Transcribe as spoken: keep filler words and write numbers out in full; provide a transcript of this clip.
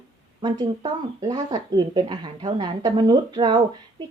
มันจึงต้องล่าสัตว์อื่นเป็นอาหารเท่านั้น แต่มนุษย์เรามี